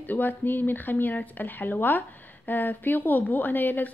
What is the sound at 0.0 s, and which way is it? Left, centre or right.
Speech, left.